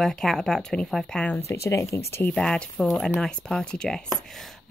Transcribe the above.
Work out about £25, which I don't think is too bad for a nice party dress.